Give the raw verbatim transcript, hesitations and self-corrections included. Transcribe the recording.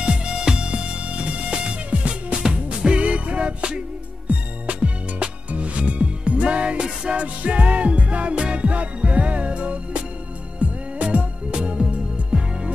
ფიქრებში მე ისევ შენთან ერთად მღეროდი.